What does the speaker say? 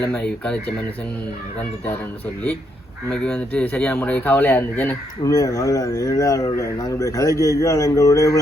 மாதிரி கதைச்ச மனுஷன் இறந்துட்டாருன்னு சொல்லி உண்மைக்கு வந்துட்டு சரியான முறை கவலையாக இருந்துச்சு என்ன? உண்மையாக நாங்கள் போய் கதை கேட்க எங்களுடைய.